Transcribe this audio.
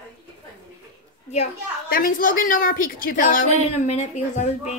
Yeah. That means Logan, no more Pikachu pillow. In a minute because I was being.